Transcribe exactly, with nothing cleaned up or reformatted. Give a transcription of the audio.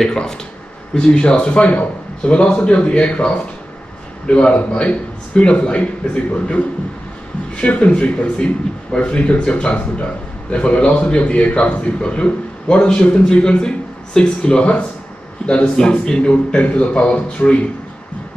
Aircraft, which we shall have to find out. So velocity of the aircraft divided by speed of light is equal to shift in frequency by frequency of transmitter. Therefore, velocity of the aircraft is equal to, what is the shift in frequency? six kilohertz. That is six into ten to the power three.